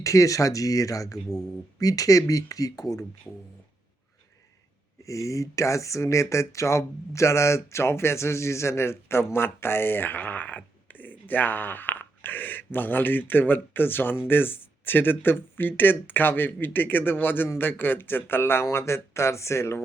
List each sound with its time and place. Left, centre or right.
0.0 s speech: left
5.0 s speech: left